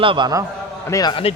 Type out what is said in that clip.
လၢဘၣ်နီၤ, အန့ၣ်